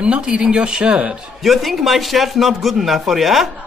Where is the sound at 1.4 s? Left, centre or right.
Centre.